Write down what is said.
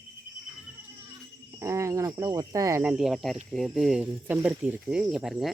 அங்கனக்குள்ளே ஒத்த நந்திய வட்டம் இருக்குது, இது செம்பருத்தி இருக்குது. இங்கே பாருங்கள்.